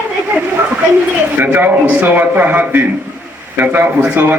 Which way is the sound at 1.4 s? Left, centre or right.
Right.